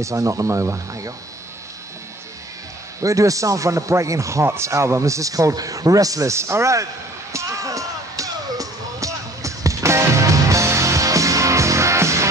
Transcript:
I knock them over. Hang on. We're going to do a song from the Breaking Hearts album. This is called Restless. All right.